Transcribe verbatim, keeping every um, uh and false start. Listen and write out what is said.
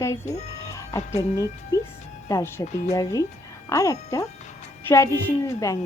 সাইজের একটা নেক পিস, তার সাথে ইয়াররিং আর একটা ট্র্যাডিশনাল ব্যাঙ্গেল।